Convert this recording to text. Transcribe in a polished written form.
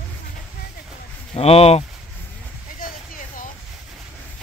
어.